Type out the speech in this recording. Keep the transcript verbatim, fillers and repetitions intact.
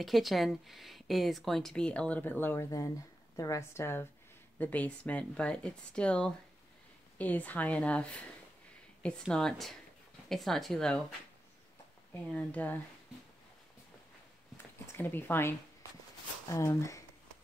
The kitchen is going to be a little bit lower than the rest of the basement, but it still is high enough. It's not, it's not too low, and uh, it's gonna be fine. Um,